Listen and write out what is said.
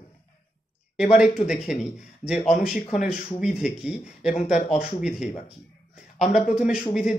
এবার একটু দেখে নিই যে অনুশিক্ষণের সুবিধে কী এবং তার অসুবিধেই বা কী। আমরা প্রথমে সুবিধের